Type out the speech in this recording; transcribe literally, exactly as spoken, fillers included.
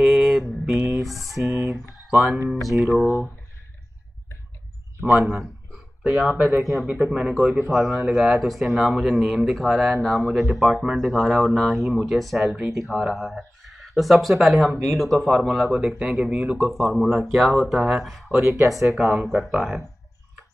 A B C one zero one one. तो यहाँ पे देखें, अभी तक मैंने कोई भी फार्मूला लगाया तो इसलिए ना मुझे नेम दिखा रहा है, ना मुझे डिपार्टमेंट दिखा रहा है और ना ही मुझे सैलरी दिखा रहा है। तो सबसे पहले हम V lookup formula को देखते हैं कि V lookup formula क्या होता है और ये कैसे काम करता है।